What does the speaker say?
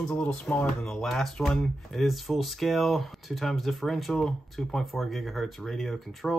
It's a little smaller than the last one. It is full scale, 2 times differential, 2.4 gigahertz radio control.